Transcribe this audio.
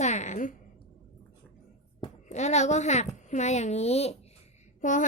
3แล้วเราก็หักมาอย่างนี้ พอ